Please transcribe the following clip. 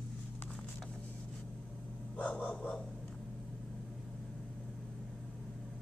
(no speech)